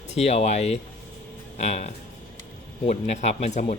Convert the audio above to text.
ที่เอาไว้ หมุนนะครับ มันจะหมุน